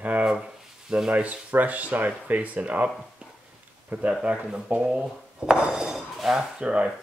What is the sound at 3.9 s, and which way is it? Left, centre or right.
Speech, right.